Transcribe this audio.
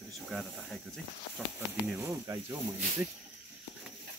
सुकाएर राखेको चाहिँ चट्ट दिने हो गाई चाहिँ मैले चाहिँ।